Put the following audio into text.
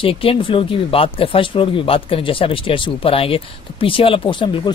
Second floor की भी बात करें, फर्स्ट फ्लोर की भी बात करें, जैसे आप स्टेयर से ऊपर आएंगे तो पीछे वाला पोर्शन बिल्कुल।